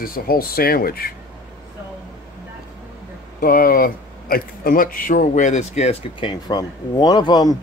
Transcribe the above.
It's a whole sandwich. I'm not sure where this gasket came from. One of them.